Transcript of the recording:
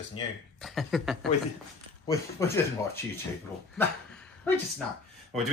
Just knew. We didn't watch YouTube at all. No, we just know. We